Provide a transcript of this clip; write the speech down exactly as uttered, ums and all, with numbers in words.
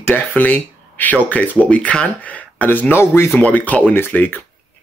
Definitely showcase what we can, and there's no reason why we can't win this league.